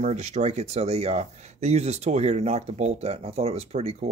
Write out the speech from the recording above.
To strike it, so they use this tool here to knock the bolt out, and I thought it was pretty cool.